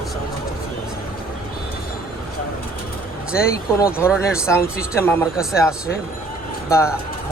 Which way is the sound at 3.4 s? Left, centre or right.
Left.